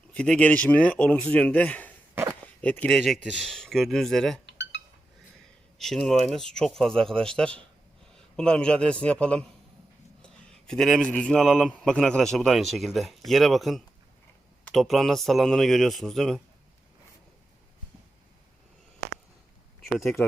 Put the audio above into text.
Fide gelişimini olumsuz yönde etkileyecektir. Gördüğünüz üzere şirin olayımız çok fazla arkadaşlar. Bunlar mücadelesini yapalım. Fidelerimizi düzgün alalım. Bakın arkadaşlar, bu da aynı şekilde. Yere bakın. Toprağın nasıl sallandığını görüyorsunuz değil mi? Şöyle tekrar.